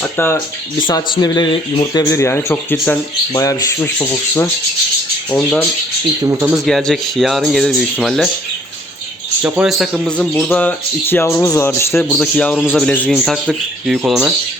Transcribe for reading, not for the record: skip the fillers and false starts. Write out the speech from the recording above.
Hatta bir saat içinde bile yumurtlayabilir yani. Çok cidden bayağı bir şişmiş popo kısmı. Ondan ilk yumurtamız gelecek. Yarın gelir büyük ihtimalle. Japones takımımızın burada iki yavrumuz vardı işte. Buradaki yavrumuza bileziğini taktık. Büyük olanı.